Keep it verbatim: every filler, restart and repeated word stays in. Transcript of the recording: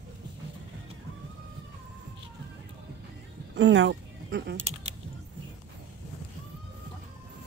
No. Mm-mm.